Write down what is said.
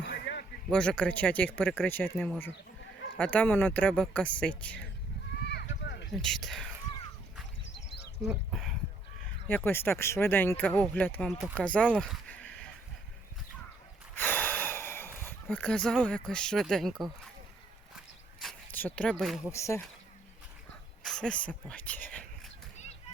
Боже, кричать, я їх перекричати не можу. А там воно треба косити. Значить, ну, якось так швиденько огляд вам показала. Показала якось швиденько, що треба його все сапати.